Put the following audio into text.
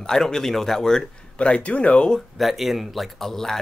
I don't really know that word, but I do know that in like